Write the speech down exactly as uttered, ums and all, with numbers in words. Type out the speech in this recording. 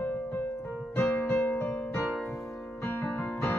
(no speech)